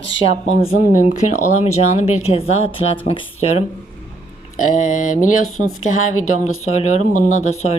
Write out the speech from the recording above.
Yapmamızın mümkün olamayacağını bir kez daha hatırlatmak istiyorum. Biliyorsunuz ki her videomda söylüyorum, bunda da söylüyorum.